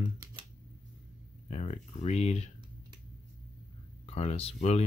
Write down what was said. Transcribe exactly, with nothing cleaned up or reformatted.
Eric Reed, Karlos Williams.